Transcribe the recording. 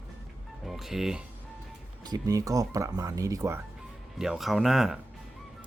โอเค คลิปนี้ก็ประมาณนี้ดีกว่า เดี๋ยวคราวหน้า